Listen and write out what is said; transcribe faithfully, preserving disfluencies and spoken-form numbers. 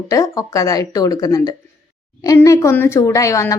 ഒക്കെ അതാ ഇട്ട് കൊടുക്കുന്നുണ്ട്. എണ്ണയൊക്കെ ഒന്ന് ചൂടായി വന്ന.